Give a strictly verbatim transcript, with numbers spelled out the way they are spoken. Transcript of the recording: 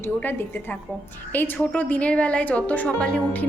ভিডিওটা দেখতে থাকো। এই ছোট দিনের বেলায় যত সকালে উঠি।